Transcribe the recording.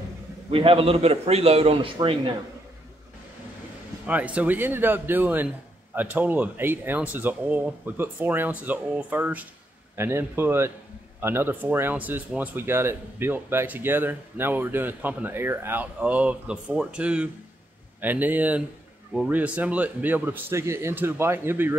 We have a little bit of preload on the spring now. All right, so we ended up doing a total of 8 ounces of oil. We put 4 ounces of oil first and then put another 4 ounces once we got it built back together. Now what we're doing is pumping the air out of the fork tube, and then we'll reassemble it and be able to stick it into the bike, and you'll be ready.